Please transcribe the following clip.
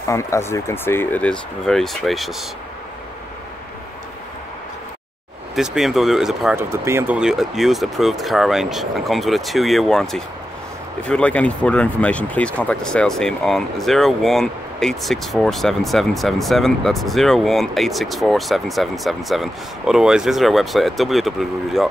And as you can see, it is very spacious. This BMW is a part of the BMW Used Approved Car range and comes with a 2-year warranty. If you would like any further information, please contact the sales team on 01 864 7777. That's 01 864 7777. Otherwise, visit our website at www.